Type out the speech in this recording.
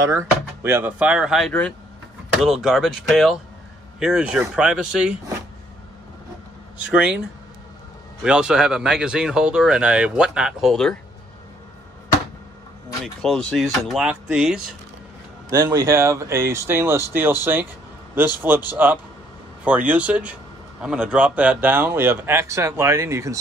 We have a fire hydrant, little garbage pail. Here is your privacy screen. We also have a magazine holder and a whatnot holder. Let me close these and lock these. Then we have a stainless steel sink. This flips up for usage. I'm going to drop that down. We have accent lighting. You can